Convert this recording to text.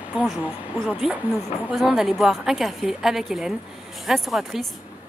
Bonjour, aujourd'hui nous vous proposons d'aller boire un café avec Hélène, restauratrice.